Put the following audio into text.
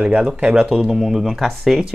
Ligado? Quebra todo mundo no cacete.